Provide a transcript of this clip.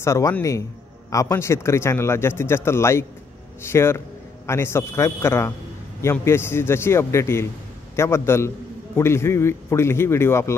सर्वांनी आपण शेतकरी चॅनलला जास्तीत जास्त लाईक, शेअर आणि सबस्क्राईब करा. MPSC जशी अपडेट येईल त्याबद्दल पुढील ही व्हिडिओ आपला.